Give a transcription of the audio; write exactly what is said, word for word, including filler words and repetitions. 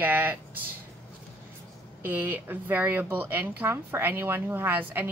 Get a variable income for anyone who has any.